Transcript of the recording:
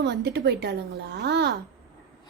வந்துட்டு போயிட்டாளுங்களா?